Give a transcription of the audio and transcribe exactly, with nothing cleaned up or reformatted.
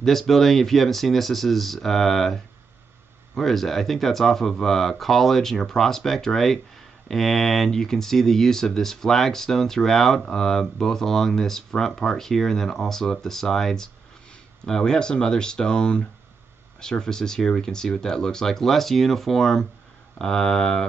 This building, if you haven't seen this, this is, uh, where is it? I think that's off of uh, College near Prospect, right? And you can see the use of this flagstone throughout, uh, both along this front part here and then also up the sides. Uh, we have some other stone surfaces here. We can see what that looks like. Less uniform, uh,